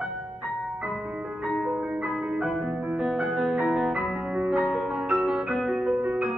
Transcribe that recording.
(no speech)